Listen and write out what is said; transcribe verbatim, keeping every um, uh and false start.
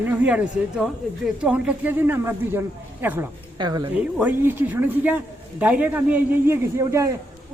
হইয়া রয়েছে তো তখনকার থেকে দিন আমরা দুজন এক হলাম। এক হলেন। এই ওই স্টেশনে থেকে ডাইরেক্ট আমি এই যে ইয়ে গেছি ওটা।